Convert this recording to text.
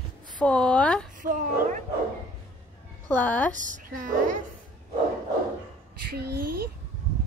4 4 plus plus 3.